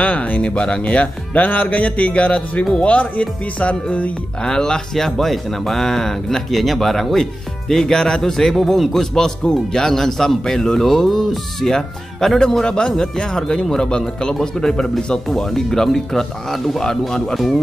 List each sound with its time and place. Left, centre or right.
0.0 s speech: left
4.5 s speech: centre
15.2 s speech: centre